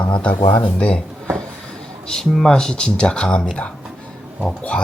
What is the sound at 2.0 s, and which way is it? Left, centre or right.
Speech, centre.